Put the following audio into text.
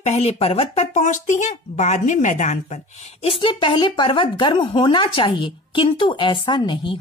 पहले पर्वत पर पहुंचती हैं, बाद में मैदान पर। इसलिए पहले पर्वत गर्म होना चाहिए, किंतु ऐसा नहीं।